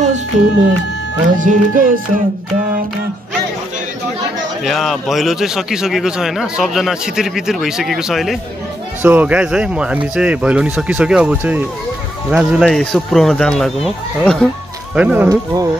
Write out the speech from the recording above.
हजुरको सन्तान। यहाँ भैलो चाहिँ सकिसकेको छ होइन, सबजना छितिर बितिर भइसकेको छ अहिले। सो गाइज है, हामी चाहिँ भैलोनी सकिसक्यो। अब चाहिँ राजुलाई यसो पुऱ्याउन जानु लाग्यो म, होइन? हो।